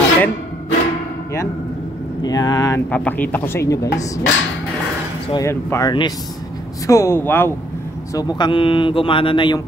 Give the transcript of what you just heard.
Natin. Yan. Yan, papakita ko sa inyo, guys. Yan. So ayan, furnace. So wow. So mukhang gumana na yung